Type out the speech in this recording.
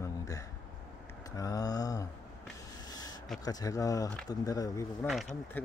전망대. 아, 아까 제가 갔던 데가 여기구나.